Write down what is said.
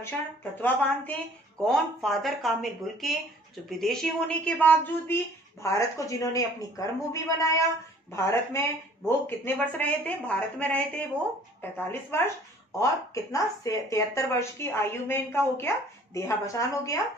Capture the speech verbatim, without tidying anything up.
विलक्षण प्रतिभावान थे। कौन? फादर कामिल बुल्के, जो विदेशी होने के बावजूद भी भारत को जिन्होंने अपनी कर्मभूमि बनाया। भारत में वो कितने वर्ष रहे थे? भारत में रहे थे वो पैंतालीस वर्ष, और कितना तिहत्तर वर्ष की आयु में इनका हो गया देहावसान हो गया।